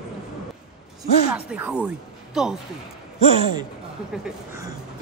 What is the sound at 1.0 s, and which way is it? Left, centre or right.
Speech, centre.